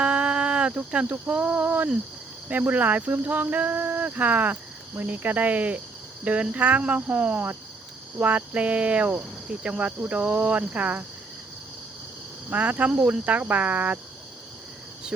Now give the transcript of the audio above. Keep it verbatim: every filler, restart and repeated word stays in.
ทุกท่านทุกคน แม่บุญหลายฟื้มทองเด้อค่ะมื้อนี้ก็ได้เดินทางมาหอด วัดแล้วที่จังหวัดอุดรค่ะ มาทำบุญตักบาตร